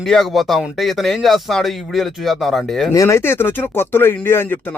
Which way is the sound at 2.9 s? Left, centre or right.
Left.